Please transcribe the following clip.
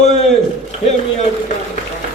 हे मी या ठिकाणी.